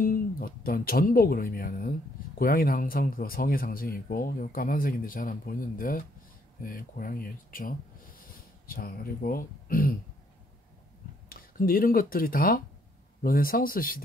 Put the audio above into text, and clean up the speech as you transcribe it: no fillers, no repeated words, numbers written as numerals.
어떤 전복을 의미하는, 고양이는 항상 그 성의 상징이고, 요 까만색인데 잘 안 보이는데, 예, 고양이가 있죠. 자, 그리고 근데 이런 것들이 다 르네상스 시대.